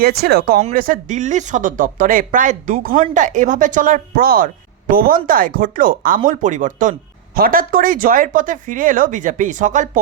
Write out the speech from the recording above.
গিয়েছিল কংগ্রেসের দিল্লির সদর দপ্তরে। প্রায় 2 ঘন্টা এভাবে চলার পর প্রবণতায় ঘটল আমূল পরিবর্তন। হঠাৎ করেই জয়ের পথে ফিরে এলো বিজেপি। সকাল